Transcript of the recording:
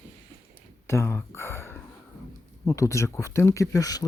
Так. Ну, тут вже кофтинки пішли.